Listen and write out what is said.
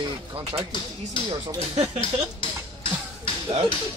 Contract it easily or something? No?